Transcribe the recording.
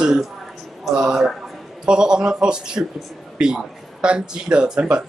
是Total Owner Cost 去比单机的成本。